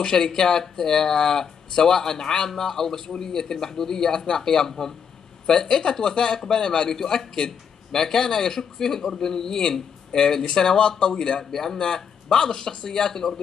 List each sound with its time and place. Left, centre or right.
0.0 s speech: centre
7.0 s speech: centre
11.5 s speech: centre
11.8 s speech: left